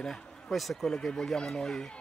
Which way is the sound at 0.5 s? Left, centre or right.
Centre.